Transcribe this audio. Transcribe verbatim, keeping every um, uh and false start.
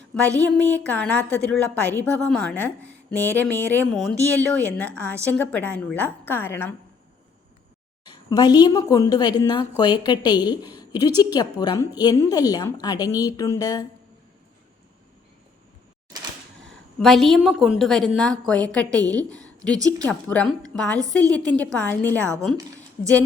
വലിയമ്മയെ കാണാത്തതിലുള്ള പരിഭവമാണ് നേരമേറെ മോന്തിയല്ലോ എന്ന് ആശങ്കപ്പെടാനുള്ള കാരണം. വലിയമ്മ കൊണ്ടുവരുന്ന കൊയക്കട്ടയിൽ രുചിക്കപ്പുറം എന്തെല്ലാം അടങ്ങിയിട്ടുണ്ട്? വലിയമ്മ കൊണ്ടുവരുന്ന കൊയക്കട്ടയിൽ രുചിക്കപ്പുറം വാത്സല്യത്തിന്റെ പാൽനിലാവും.